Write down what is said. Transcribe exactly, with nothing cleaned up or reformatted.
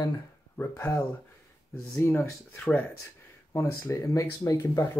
Repel Xenos threat. Honestly, it makes making battle